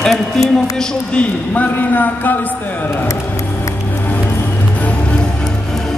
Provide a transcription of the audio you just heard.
And team official D, Marina Kalister.